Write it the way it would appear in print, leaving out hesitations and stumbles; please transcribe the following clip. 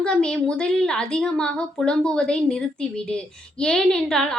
தங்கமே, முதலில் அதிகமாக புலம்புவதை நிறுத்திவிடு. ஏனென்றால்.